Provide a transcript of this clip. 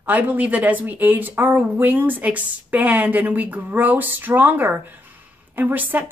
I believe that as we age, our wings expand and we grow stronger, and we're set